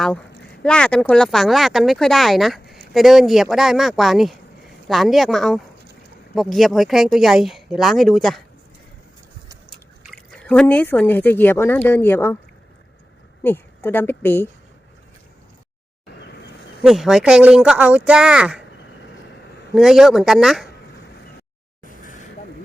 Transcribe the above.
ลากกันคนละฝั่งลากกันไม่ค่อยได้นะ แต่เดินเหยียบเอาได้มากกว่านี่ หลานเรียกมาเอา บอกเหยียบหอยแครงตัวใหญ่ เดี๋ยวล้างให้ดูจ้ะ วันนี้ส่วนใหญ่จะเหยียบเอานะ เดินเหยียบเอา นี่ตัวดำปิดปี นี่หอยแครงลิงก็เอาจ้า เนื้อเยอะเหมือนกันนะ